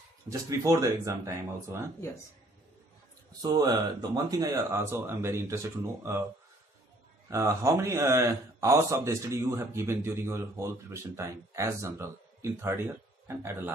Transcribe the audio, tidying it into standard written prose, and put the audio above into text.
Just before the exam time also, huh? Yes. So the one thing I also am very interested to know, how many hours of the study you have given during your whole preparation time as general in third year and at the last?